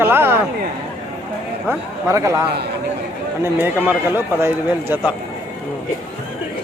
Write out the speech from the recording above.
మరకలా? అన్ని మేక మరకలు 15,000 జత.